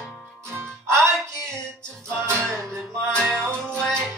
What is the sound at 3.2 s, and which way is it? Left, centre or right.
Music, centre.